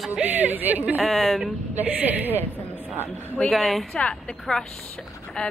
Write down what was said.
We'll be using. Let's sit here from the sun. We looked at the Crush.